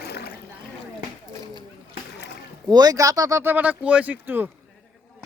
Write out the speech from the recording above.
কই গাতা তাতে বেটা কইস একটু।